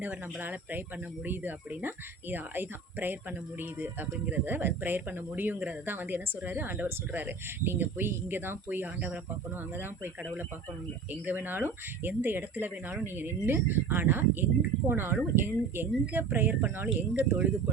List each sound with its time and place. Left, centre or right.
0.0 s speech: right